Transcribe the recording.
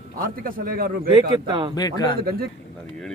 ಆರ್ಥಿಕ ಸಲಹೆಗಾರರು ಬೇಕಾ ಅಂತ. ಬೇಕಿತ್ತಾ? ಅಂದ್ರೆ ಅದು ಗಂಜಿ. ನಾನು ಹೇಳಿ.